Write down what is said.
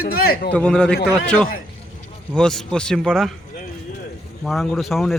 তো বন্ধুরা দেখতে পাচ্ছ ঘোষ পশ্চিমপাড়া মারাংবুরু সাউন্ড।